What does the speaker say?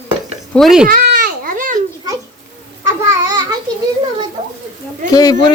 પૂરી. કેવી પૂરી?